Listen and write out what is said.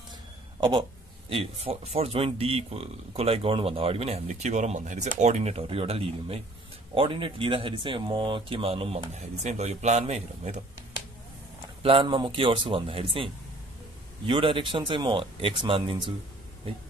अब for joint D को लागि गर्नुभन्दा अगाडि पनि हामीले के गरौँ भन्दाखेरि चाहिँ अर्डिनेटहरू एउटा लिइदिउँ है। अर्डिनेट लिँदाखेरि चाहिँ म के मानौँ भन्दाखेरि चाहिँ ल यो प्लानमै हेरौँ है त। प्लानमा म के गर्छु भन्दाखेरि चाहिँ यो डाइरेक्सन चाहिँ म एक्स मानिदिन्छु है।